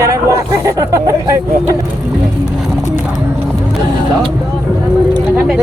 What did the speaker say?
Kita.